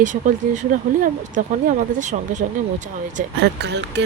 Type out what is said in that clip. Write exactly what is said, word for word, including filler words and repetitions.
এই সকল জিনিসগুলো হলে তখনই আমাদের সঙ্গে সঙ্গে মোছা হয়ে যায়। আর কালকে।